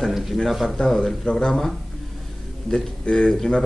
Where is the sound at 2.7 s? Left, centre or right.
Centre.